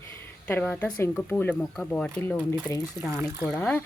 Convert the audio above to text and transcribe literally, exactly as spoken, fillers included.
తర్వాత శంకుపూల మొక్క బాటిల్లో ఉంది ఫ్రెండ్స్, దానికి కూడా.